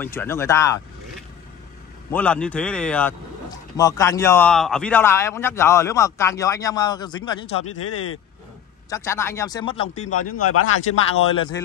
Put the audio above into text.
Mình chuyển cho người ta rồi. Mỗi lần như thế thì mà càng nhiều ở video nào em cũng nhắc nhở, nếu mà càng nhiều anh em dính vào những trường hợp như thế thì chắc chắn là anh em sẽ mất lòng tin vào những người bán hàng trên mạng rồi. Thì.